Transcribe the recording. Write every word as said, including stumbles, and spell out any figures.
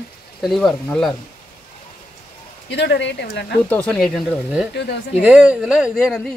தெளிவாக இருக்கும், நல்லா இருக்கும். இதோட ரேட் எவ்வளோண்ணா? Two thousand eight hundred வருது. Two thousand. இதே இதில் இதே வந்து.